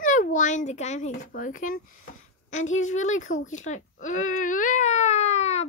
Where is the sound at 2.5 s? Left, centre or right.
Left.